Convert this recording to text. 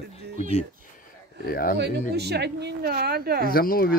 Куди. Ой, ну кусать не надо. И за мной.